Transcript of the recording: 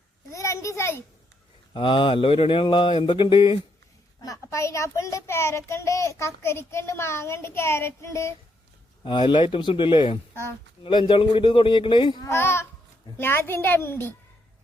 ഇത് 2 ദിവസമായി. ആ, നല്ല പരിപാടിയാണല്ലോ. എന്തൊക്കെയുണ്ട്? പൈനാപ്പിൾ ഉണ്ട്, പേരക്കുണ്ട്, കക്കരിക്കുണ്ട്, മാങ്ങ ഉണ്ട്, ക്യാരറ്റ് ഉണ്ട്. ആ, എല്ലാ ഐറ്റംസും ഉണ്ട് അല്ലേ? ആ. നിങ്ങൾ അഞ്ചാളും കൂടിയിട്ട് തുടങ്ങിയേക്കണേ? ആ, ഞാൻ ഇതിന്റെ MD.